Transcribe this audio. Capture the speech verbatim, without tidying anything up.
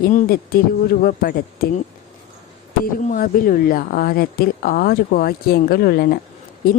இந்த திருவுருவப் படத்தின் திருமார்பில் உள்ள ஆரத்தில் ஆறு வாக்கியங்கள் உள்ளன.